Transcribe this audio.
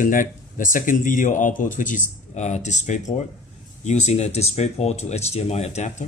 Connect the second video output, which is DisplayPort, using the DisplayPort to HDMI adapter.